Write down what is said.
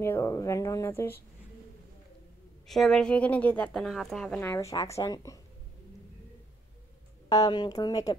To get revenge on others? Sure, but if you're gonna do that, then I'll have to have an Irish accent. Can we make it